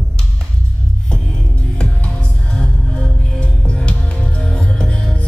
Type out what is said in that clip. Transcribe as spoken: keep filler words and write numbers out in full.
(no speech)